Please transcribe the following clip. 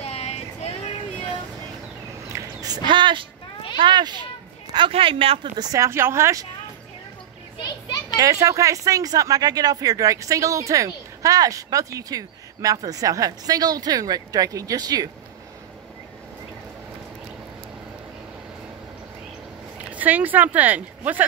To you. Hush. Hush. Okay, mouth of the South, y'all hush. It's okay. Sing something. I gotta get off here, Drake. Sing a little tune. Hush. Both of you two. Mouth of the South. Hush. Sing a little tune, Drakey. Just you. Sing something. What's that?